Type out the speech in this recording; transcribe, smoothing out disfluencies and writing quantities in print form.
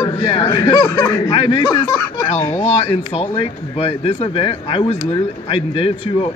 Yeah, I made this a lot in Salt Lake, but this event, I did 2-0.